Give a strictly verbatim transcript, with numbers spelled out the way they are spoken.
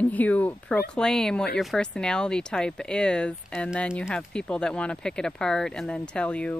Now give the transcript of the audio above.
You proclaim what your personality type is, and then you have people that want to pick it apart and then tell you